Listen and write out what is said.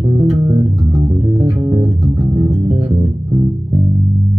(no speech)